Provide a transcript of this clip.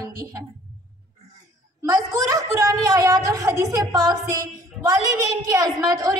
है। मज़कूरा कुरानी आयात और हदीस पाक से वालिदैन की अज़मत और।